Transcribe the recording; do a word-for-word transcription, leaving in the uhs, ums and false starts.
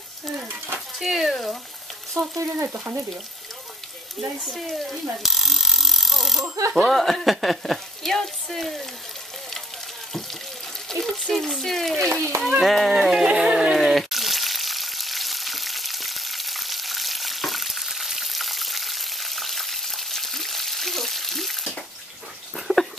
Two. そーっと入れないと跳ねるよ。 Two. What? 四つ。五つ。 Yay!